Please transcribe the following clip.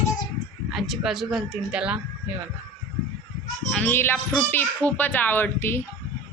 आजी बाजू घालतीन त्याला. हे बघा, आणि हिला फ्रुटी खूपच आवडती.